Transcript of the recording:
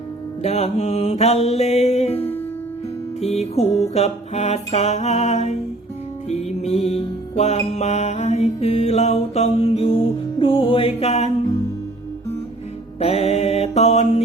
ดังทะเล ที่คู่กับหาดทราย ที่มีความหมายคือเราต้องอยู่ด้วยกัน แต่ตอน